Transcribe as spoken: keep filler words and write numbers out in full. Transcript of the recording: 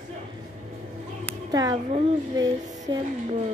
Tá, vamos ver se é bom.